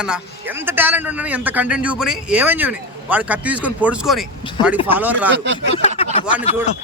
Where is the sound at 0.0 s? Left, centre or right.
Centre.